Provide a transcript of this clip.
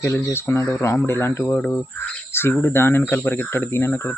పెళ్లి చేసుకున్నాడు, రాముడు ఇలాంటి వాడు, శివుడు దాని వెనకాల పరిగెట్టాడు, దీని వెనకాల.